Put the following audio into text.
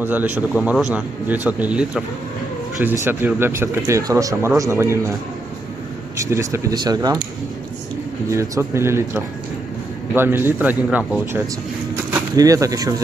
Взяли еще такое мороженое, 900 миллилитров, 63 рубля 50 копеек. Хорошее мороженое, ванильное, 450 грамм, 900 миллилитров. 2 миллилитра, 1 грамм получается. Креветок еще взяли.